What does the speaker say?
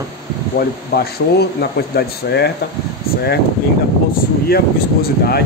O óleo baixou na quantidade certa, certo? E ainda possuía viscosidade.